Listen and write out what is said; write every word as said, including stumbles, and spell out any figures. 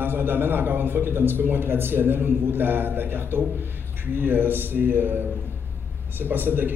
Dans un domaine, encore une fois, qui est un petit peu moins traditionnel au niveau de la, de la carto. Puis, euh, c'est euh, c'est possible de